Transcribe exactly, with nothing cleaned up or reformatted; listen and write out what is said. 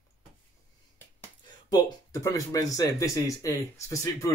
But the premise remains the same. This is a specific brewery.